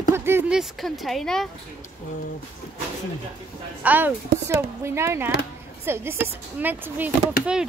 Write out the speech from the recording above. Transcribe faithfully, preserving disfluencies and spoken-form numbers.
Put this in this container? Uh, food. Oh, so we know now. So this is meant to be for food.